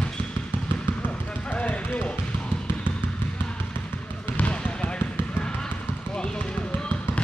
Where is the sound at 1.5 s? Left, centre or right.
Left.